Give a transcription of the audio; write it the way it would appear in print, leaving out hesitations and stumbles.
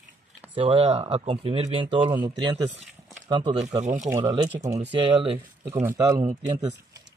Se vaya a comprimir bien todos los nutrientes, tanto del carbón como de la leche. Como les decía, ya le comentaba los nutrientes.